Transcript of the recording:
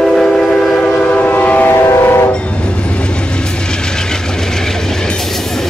(no speech)